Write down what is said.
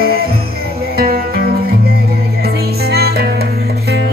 (no speech)